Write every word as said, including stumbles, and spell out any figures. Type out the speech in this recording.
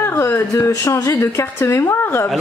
De changer de carte mémoire.